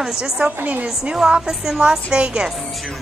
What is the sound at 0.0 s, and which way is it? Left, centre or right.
A woman's voice, centre.